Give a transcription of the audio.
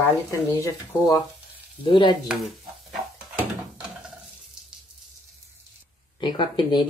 O alho também já ficou, ó, douradinho. Aí com a peneira.